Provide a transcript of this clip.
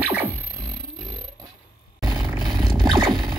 (no speech)